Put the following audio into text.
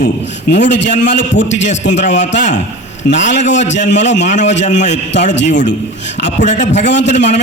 3 జన్మలు పూర్తి చేసుకున్న తర్వాత 4వ జన్మలో మానవ జన్మ ఎత్తాడు జీవుడు. అప్పుడంటే భగవంతుడు మన